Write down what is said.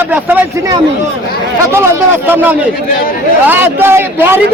ব্যস্ত পাইছি না আমি, এত লজ্জা রাস্তাম না আমি।